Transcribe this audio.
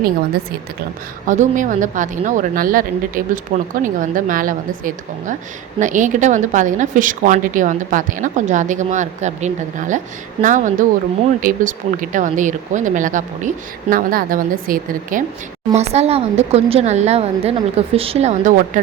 நீங்கள் வந்து சேர்த்துக்கலாம். அதுவுமே வந்து பார்த்திங்கன்னா ஒரு நல்ல 2 டேபிள் ஸ்பூனுக்கும் நீங்கள் வந்து மேலே வந்து சேர்த்துக்கோங்க. நான் என்கிட்ட வந்து பார்த்திங்கன்னா ஃபிஷ் குவான்டிட்டி வந்து பார்த்திங்கன்னா கொஞ்சம் அதிகமாக இருக்குது அப்படின்றதுனால நான் வந்து ஒரு 3 டேபிள் ஸ்பூன் கிட்ட வந்து இருக்கும் இந்த மிளகாய் பொடி. நான் வந்து அதை வந்து சேர்த்துருக்கேன். மசாலா வந்து கொஞ்சம் நல்லா வந்து நம்மளுக்கு ஃபிஷ்ஷில் வந்து ஒட்டணும்.